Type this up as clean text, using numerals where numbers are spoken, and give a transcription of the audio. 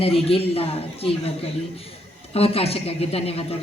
ಜನರಿಗಿಲ್ಲ ಜೀವಗಳಿ. ಅವಕಾಶಕ್ಕಾಗಿ ಧನ್ಯವಾದಗಳು.